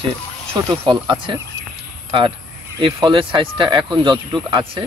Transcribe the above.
ছোট ফল আছে, আর এই ফলের সাইজটা এখন যতটুকু আছে।